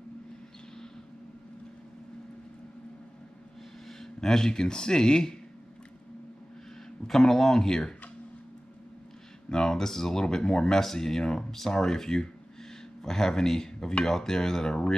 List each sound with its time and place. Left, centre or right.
3.8 s a sound: centre
4.5 s speech: left
7.1 s speech: centre
9.5 s speech: centre
10.8 s speech: centre